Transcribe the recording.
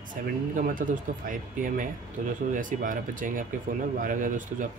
17 का मतलब दोस्तों 5 PM है। तो दोस्तों जैसे 12 बज जाएंगे आपके फ़ोन में, 12 बजे दोस्तों जो आपका।